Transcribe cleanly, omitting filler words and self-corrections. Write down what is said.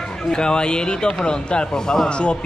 Caballerito frontal, por favor, su